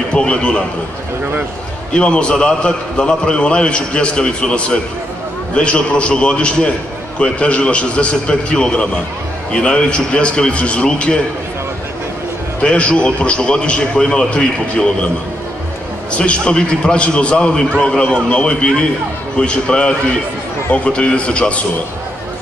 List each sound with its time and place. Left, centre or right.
0.1 s a man's voice: left
2.0 s a man's voice: centre
12.6 s a man's voice: left
16.2 s a man's voice: left